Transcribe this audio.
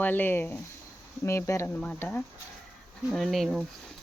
వాళ్ళే మేపారనమాట. నేను.